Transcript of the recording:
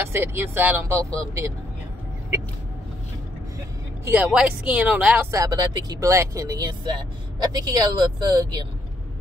I said inside on both of them, didn't I? Yeah. He got white skin on the outside, but I think he black in the inside. I think he got a little thug in him.